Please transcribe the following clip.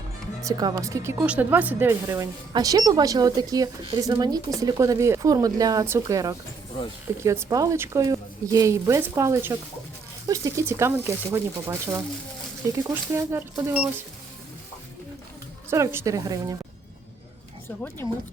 Цікаво, скільки коштує? 29 гривень. А ще побачила отакі різноманітні силіконові форми для цукерок. Такі от з паличкою, є і без паличок. Ось такі цікавинки я сьогодні побачила. Скільки коштує, зараз подивимось. 44 гривні. Сьогодні ми в